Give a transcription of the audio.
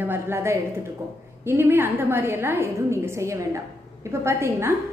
மாதிரிலாம் தான் எடுத்துகிட்டு இருக்கோம். இனிமேல் அந்த மாதிரியெல்லாம் எதுவும் நீங்கள் செய்ய வேண்டாம். இப்போ பார்த்தீங்கன்னா